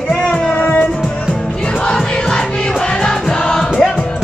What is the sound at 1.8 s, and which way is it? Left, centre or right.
Music, centre.